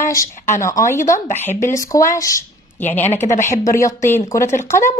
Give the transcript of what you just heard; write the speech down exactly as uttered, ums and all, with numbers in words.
أنا أيضا بحب السكواش. يعني أنا كده بحب رياضتين، كرة القدم.